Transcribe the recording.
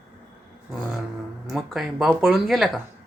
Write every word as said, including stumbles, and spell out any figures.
बरं, बरं. मग काय, भाऊ पळून गेला का?